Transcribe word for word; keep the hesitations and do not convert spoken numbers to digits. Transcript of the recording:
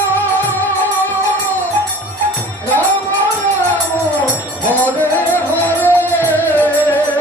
Ram Ram Hare Hare.